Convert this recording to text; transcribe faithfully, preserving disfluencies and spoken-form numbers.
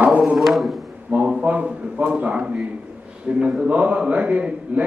عوض الراجل. ما هو الفرض الفرض عندي إيه؟ ان الإدارة لجأت.